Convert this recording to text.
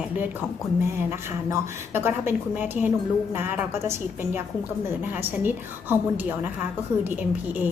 เลือดของคุณแม่นะคะเนาะแล้วก็ถ้าเป็นคุณแม่ที่ให้นมลูกนะ เราก็จะฉีดเป็นยาคุมกำเนิดนะคะ ชนิดฮอร์โมนเดี่ยวนะคะ ก็คือ DMPA